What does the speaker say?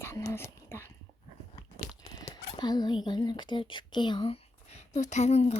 다 나왔습니다. 바로 이거는 그대로 줄게요. 또 다른 거.